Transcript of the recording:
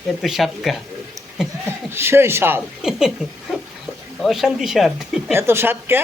এত স্বাদ কা? সেই স্বাদ। অশান্তি স্বাদ। এত স্বাদ কে?